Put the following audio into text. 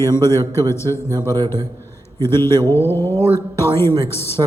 എമ്പതി ഒക്കെ വെച്ച് ഞാൻ പറയട്ടെ, ഇതിലെ ഓൾ ടൈം.